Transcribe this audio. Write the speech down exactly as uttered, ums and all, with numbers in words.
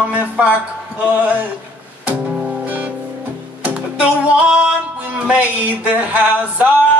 If I could, but the one we made that has our